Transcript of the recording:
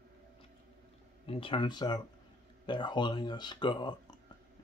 And turns out they're holding a skull.